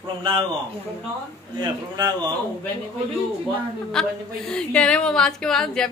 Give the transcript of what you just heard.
From now on. From now on? Yeah, from now on. So whenever you want, whenever you कह रहे हैं वो आज के बाद जब।